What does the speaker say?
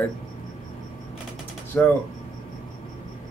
So.